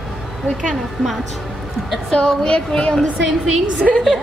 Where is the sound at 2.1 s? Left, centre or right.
Left.